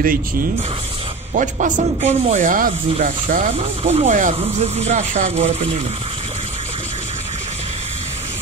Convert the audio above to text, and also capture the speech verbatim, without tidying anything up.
Direitinho. Pode passar um pano molhado, desengraxar. Não, um pano molhado, não precisa desengraxar agora também não.